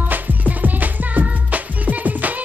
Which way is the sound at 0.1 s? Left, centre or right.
Right.